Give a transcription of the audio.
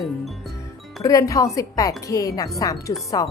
1 เรือนทอง 18K หนัก